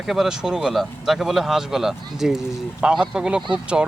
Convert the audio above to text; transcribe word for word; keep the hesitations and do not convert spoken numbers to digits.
একেবারে সরু গলা, যাকে বলে হাঁস গলা। জি জি জি। পা হাত পা গুলো খুব চড়।